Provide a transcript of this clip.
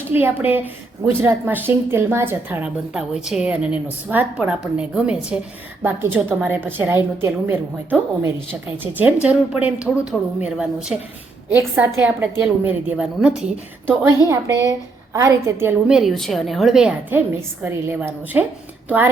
Mostly આપણે ગુજરાતમાં શીંગ તેલમાં જ અથાણા બનતા હોય છે અને એનો સ્વાદ પણ આપણને ગમે છે. બાકી જો તમારે પછી રાઈનું તેલ ઉમેરવું હોય તો ઉમેરી શકાય છે. જેમ જરૂર પડે એમ થોડું થોડું ઉમેરવાનું છે, એક સાથે આપણે તેલ ઉમેરી દેવાનું નથી. તો અહીં આપણે આ રીતે તેલ ઉમેર્યું છે અને હળવે હાથે મિક્સ કરી લેવાનું છે. તો આ